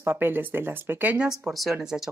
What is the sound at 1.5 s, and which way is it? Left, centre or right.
Speech, centre.